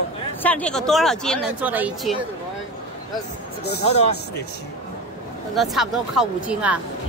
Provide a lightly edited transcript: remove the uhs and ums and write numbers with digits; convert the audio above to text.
像这个多少斤能做到一斤？这个差不多4.7，那差不多靠5斤啊。